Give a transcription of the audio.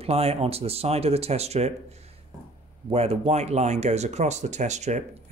Apply it onto the side of the test strip where the white line goes across the test strip.